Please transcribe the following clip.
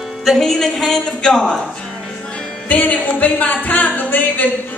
The healing hand of God. Then it will be my time to leave and